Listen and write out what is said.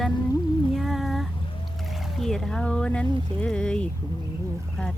สัญญา ที่เรานั้นเคยผูกพัน